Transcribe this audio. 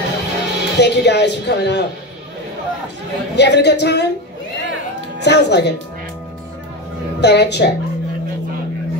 Thank you guys for coming out. You having a good time? Sounds like it. Thought I'd check.